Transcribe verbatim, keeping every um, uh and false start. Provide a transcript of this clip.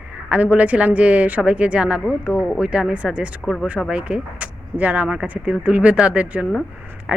আমি বলেছিলাম যে সবাইকে জানাবো, তো ওইটা আমি সাজেস্ট করব সবাইকে যারা আমার কাছে তিল তুলবে তাদের জন্য। আর।